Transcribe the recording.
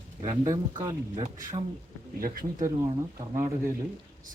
2.75 ലക്ഷം ലക്ഷ്മി തരുവാണ് കർണാടകയിൽ.